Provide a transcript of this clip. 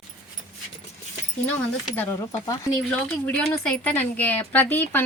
ಇನ್ನೂ ಹೊಂದಿಸಿದಾರೆ ಅವರು ಪಾಪ. ನೀವು ವ್ಲಾಗಿಗೆ ವಿಡಿಯೋನು ಸಹಿತ ನನಗೆ ಪ್ರದೀಪ್.